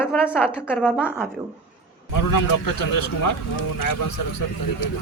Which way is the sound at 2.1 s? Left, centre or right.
Left.